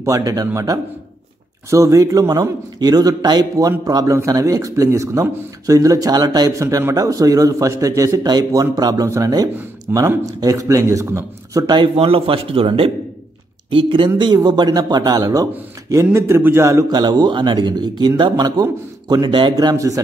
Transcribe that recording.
Important అనమాట. So వీటిలో మనం ఈరోజు టైప్ 1 ప్రాబ్లమ్స్ అనేవి ఎక్స్ప్లెయిన్ చేసుకుందాం. సో ఇందులో చాలా టైప్స్ ఉంటాయి అనమాట. సో ఈరోజు ఫస్ట్ వచ్చేసి టైప్ 1 ప్రాబ్లమ్స్ అనేవి మనం ఎక్స్ప్లెయిన్ చేసుకుందాం. సో టైప్ 1లో ఫస్ట్ చూడండి, ఈ క్రింది ఇవ్వబడిన పటాలలో ఎన్ని త్రిభుజాలు కలవు అని అడిగిండు. ఈ కింద మనకు కొన్ని డయాగ్రామ్స్ ఇస్తాడు.